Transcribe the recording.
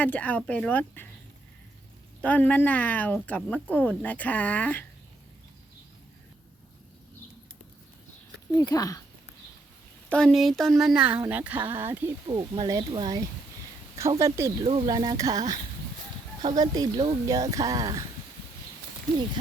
จะเอาไปรด ต้นมะนาวกับมะกรูดนะคะ นี่ค่ะ ต้นนี้ต้นมะนาวนะคะ ที่ปลูกเมล็ดไว้ เขาก็ติดลูกแล้วนะคะ เขาก็ติดลูกเยอะค่ะ นี่ค่ะ